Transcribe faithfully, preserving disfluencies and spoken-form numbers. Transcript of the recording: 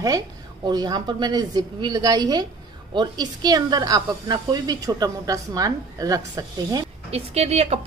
है और यहाँ पर मैंने जिप भी लगाई है और इसके अंदर आप अपना कोई भी छोटा मोटा सामान रख सकते हैं। इसके लिए कपड़ा।